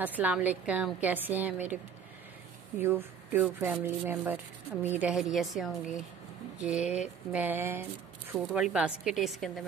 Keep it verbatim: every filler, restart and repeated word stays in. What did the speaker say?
अस्सलाम वालेकुम, कैसे हैं मेरे YouTube family member? उम्मीद है खैरियत से होंगे। ये मैं फ्रूट वाली बास्केट है, इसके अंदर।